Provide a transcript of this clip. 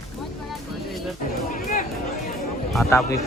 आता आपली.